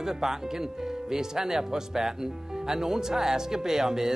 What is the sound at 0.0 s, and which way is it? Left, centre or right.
Speech, centre.